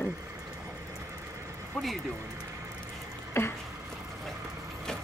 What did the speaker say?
What are you doing?